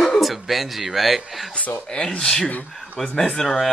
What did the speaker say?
To Benji, right? So Andrew was messing around.